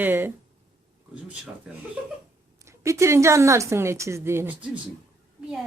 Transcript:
Gözümü çıkart yalnız. Bitirince anlarsın ne çizdiğini. Ciddi misin? Bir.